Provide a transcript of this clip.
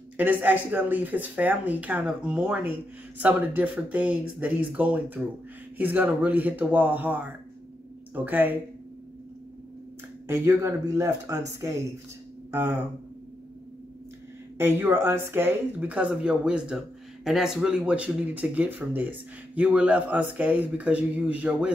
And it's actually going to leave his family kind of mourning some of the different things that he's going through. He's going to really hit the wall hard, okay? And you're going to be left unscathed. And you are unscathed because of your wisdom. And that's really what you needed to get from this. You were left unscathed because you used your wisdom.